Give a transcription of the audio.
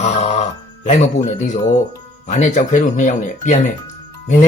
ဟာလိုက်မပို့နဲ့သိစောငါနဲ့ကြောက်ခဲတို့နှစ်ယောက်နဲ့ပြန်မယ်မင်း။